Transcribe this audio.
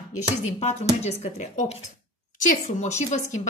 Ieșiți din 4, mergeți către 8. Ce frumos! Și vă schimbați.